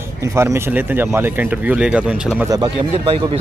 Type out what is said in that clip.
Information लेते हैं, जब मालिक का इंटरव्यू लेगा तो इंशाल्लाह मज़ा। बाकी अमजद भाई को भी।